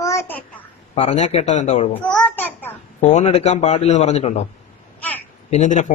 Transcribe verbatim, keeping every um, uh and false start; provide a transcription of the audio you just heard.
പറഞ്ഞാ കേട്ടാൽ എന്താ കുഴപ്പം? ഫോൺ എടുക്കാൻ പാടില്ലെന്ന് പറഞ്ഞിട്ടുണ്ടോ? പിന്നെന്തിനാ?